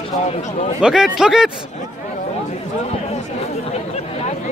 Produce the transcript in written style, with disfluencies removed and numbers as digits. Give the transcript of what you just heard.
Schau geht's, schau geht's!